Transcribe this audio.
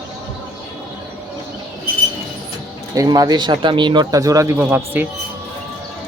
এই মাদির সাথে আমি এই নটটা জোড়া দিব ভাবছি।